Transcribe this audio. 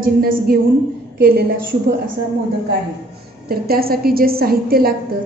जिन्नस घेऊन केलेला शुभ असा मोदक आहे. तर त्यासाठी जे साहित्य लागतं.